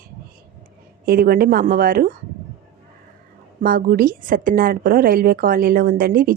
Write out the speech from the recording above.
ఇదిగోండి మా అమ్మవారు. మా గుడి సత్యనారాయణపురం రైల్వే కాలనీలో ఉందండి.